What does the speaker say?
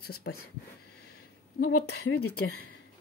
Спать. Ну вот, видите.